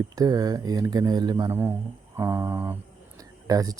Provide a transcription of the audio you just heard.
తిప్పితే దేనికైనా వెళ్ళి మనము డాష్.